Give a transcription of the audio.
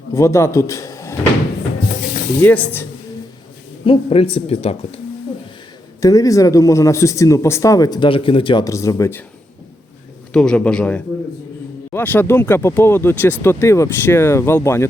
Вода тут є. Ну, в принципі, так от. Телевізор, я думаю, можна на всю стіну поставити, навіть кінотеатр зробити. Хто вже бажає. Ваша думка по поводу чистоти вообще в Албанії?